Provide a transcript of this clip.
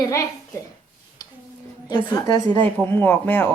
Rätt. เธอสิได้ผมงอกแม่.